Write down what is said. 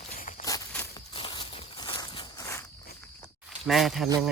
แม่ทำยังไง